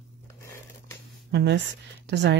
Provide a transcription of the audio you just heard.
And this design